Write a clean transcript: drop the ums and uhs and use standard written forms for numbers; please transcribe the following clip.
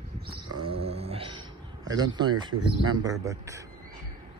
I don't know if you remember, but